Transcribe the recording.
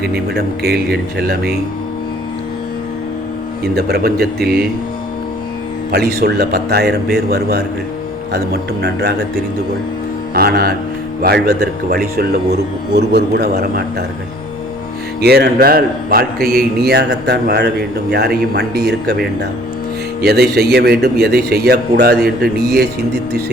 நிமிடம் கேள் என் செல்லமே. இந்த பிரபஞ்சத்தில் பழி சொல்ல 10,000 பேர் வருவார்கள், அது மட்டும் நன்றாக தெரிந்து கொள். ஆனால் வாழ்வதற்கு வழி சொல்ல ஒருவர் கூட வரமாட்டார்கள். ஏனென்றால் வாழ்க்கையை நீயாகத்தான் வாழ வேண்டும், யாரையும் மண்டி இருக்க வேண்டாம். எதை செய்ய வேண்டும் எதை செய்யக்கூடாது என்று நீயே சிந்தித்து.